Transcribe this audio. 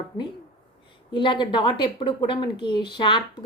ఇలాగ డాట్ ఎప్పుడు కూడా మనకి షార్ప్గా.